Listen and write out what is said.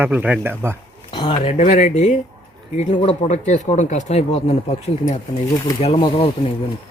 Red అబ్బా. Red variety వీటిని కూడా ప్రొటెక్ట్ చేసుకోవడం కష్టమైపోతుందండి, పక్షులు తినేస్తున్నాయి. ఇవి ఇప్పుడు గెల్ల మొదలవుతున్నాయి ఇవన్నీ.